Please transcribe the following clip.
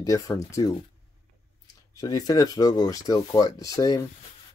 Different too. So the Philips logo is still quite the same.